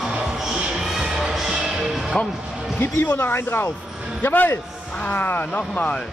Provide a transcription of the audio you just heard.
Komm, gib Ivo noch einen drauf. Jawohl! Ah, nochmal.